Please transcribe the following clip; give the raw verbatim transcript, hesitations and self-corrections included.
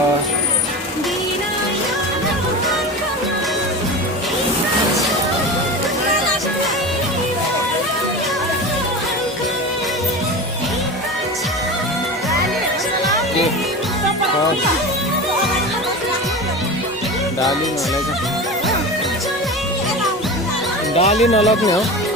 के डाली नलग्ने, डाली नलग्ने हो।